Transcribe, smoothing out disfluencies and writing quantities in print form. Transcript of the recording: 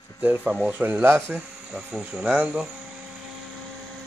Este es el famoso enlace, está funcionando.